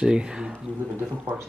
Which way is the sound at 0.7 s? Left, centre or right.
Left.